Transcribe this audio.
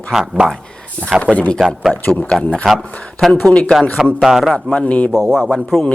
ภาคบ่ายนะครับ ก็จะมีการประชุมกันนะครับ ท่านผู้อำนวยการคำตาราชมณีบอกว่าวันพรุ่ง